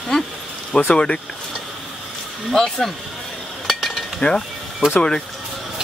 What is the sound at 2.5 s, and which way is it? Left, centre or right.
Speech, centre.